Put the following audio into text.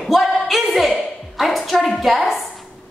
What is it? I have to try to guess?